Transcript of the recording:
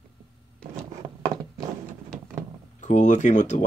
Cool looking with the